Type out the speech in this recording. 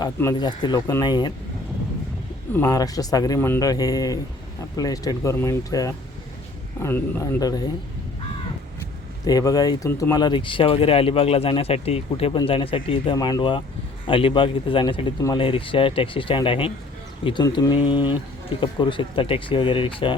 आतमध्ये जास्त लोक नाही आहेत. महाराष्ट्र सागरी मंडळ हे आपले स्टेट गव्हर्मेंटच्या अंडर आहे. तर हे बघा, इथून तुम्हाला रिक्षा वगैरे अलिबागला जाण्यासाठी, कुठे पण जाण्यासाठी, इथं मांडवा, अलिबाग इथं जाण्यासाठी तुम्हाला हे रिक्षा टॅक्सी स्टँड आहे. इथून तुम्ही पिकअप करू शकता टॅक्सी वगैरे, रिक्षा.